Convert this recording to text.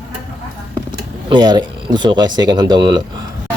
Nangyari, gusto ko kaya second hand daw muna.